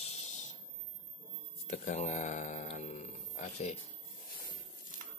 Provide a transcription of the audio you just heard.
Tegangan AC.